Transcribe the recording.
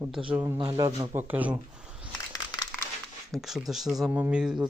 От даже вам наглядно покажу. Якщо даже за.